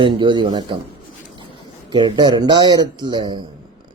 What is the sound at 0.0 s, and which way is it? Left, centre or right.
Speech, right.